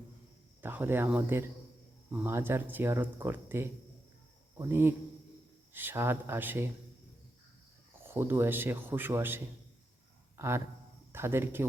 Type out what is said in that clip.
তাহলে আমাদের মাজার জিয়ারত করতে অনেক স্বাদ আসে, খুদু আসে, খুশু আসে। আর তাদেরকে।